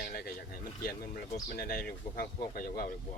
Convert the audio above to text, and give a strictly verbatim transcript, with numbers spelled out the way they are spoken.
อะไรก็อยากให้มันเปลี่ยนมันระบบมันอะไรบ่ฟังพวกก็อยากเว้าอยากบอก.